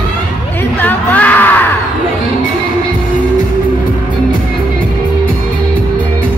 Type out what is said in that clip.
Ita ba?